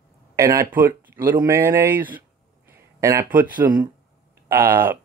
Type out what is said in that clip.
And I put little mayonnaise, and I put some